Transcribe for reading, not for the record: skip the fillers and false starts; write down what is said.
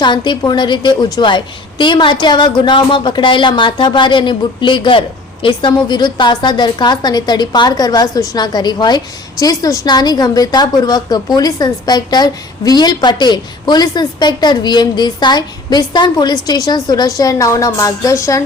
શાંતિપૂર્ણ રીતે ઉજવાય તે માટે આવા ગુનાઓમાં પકડાયેલા માથાભારે અને બુટલેગર ઇસમો વિરુદ્ધ પાસા દરખાસ્ત અને તડીપાર કરવા સૂચના કરી હોય, જે સૂચનાની ગંભીરતાપૂર્વક police inspector VL Patel, police inspector VM Desai, Bhestan police station, Surat શહેર નાઓના માર્ગદર્શન.